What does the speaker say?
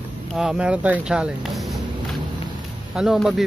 Meron tayong challenge. Ano ang